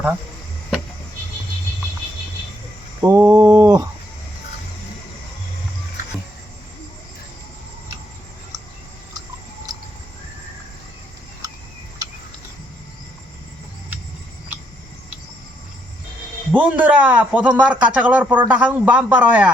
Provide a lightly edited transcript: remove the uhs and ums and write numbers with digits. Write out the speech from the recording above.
ও বন্ধুরা, প্রথমবার কাঁচা কলার পরোটা খাং বাম্পার হয়া।